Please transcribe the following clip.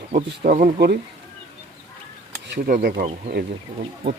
প্রতিস্থাপন করি সেটা দেখাবো। এই যে।